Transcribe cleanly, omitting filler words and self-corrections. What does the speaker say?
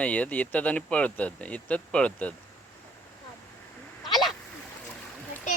नाही येत, येतात आणि पळतात, येतात पळतात. आला.